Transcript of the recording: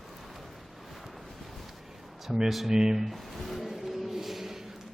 참 예수님.